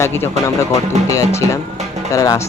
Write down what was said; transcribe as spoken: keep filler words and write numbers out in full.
আগে যখন আমরা ঘট তুলতে যাচ্ছিলাম, তারা রাস্তা।